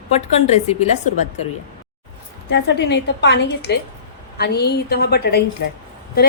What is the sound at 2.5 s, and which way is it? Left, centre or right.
A woman's voice, left.